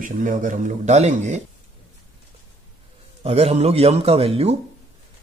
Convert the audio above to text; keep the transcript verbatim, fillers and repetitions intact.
में अगर हम लोग डालेंगे, अगर हम लोग यम का वैल्यू।